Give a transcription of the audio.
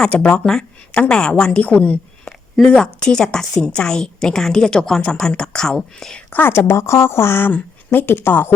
อาจจะบล็อกนะ ตั้งแต่วันที่คุณ เลือกที่จะตัดสินใจในการที่จะจบความสัมพันธ์กับเขา เขาอาจจะบล็อกข้อความไม่ติดต่อคุณ